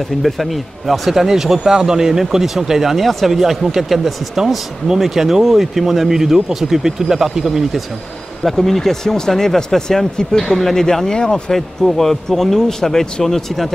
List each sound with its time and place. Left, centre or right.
0.2 s speech: centre
8.5 s speech: centre; by 11.5 s left
11.5 s speech: centre